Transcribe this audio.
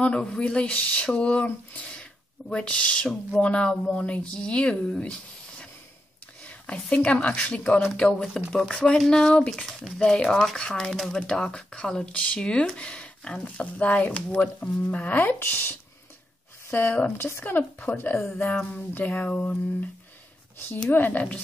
Not really sure which one I want to use. I think I'm actually gonna go with the books right now because they are kind of a dark color too, and they would match. So I'm just gonna put them down here, and I'm just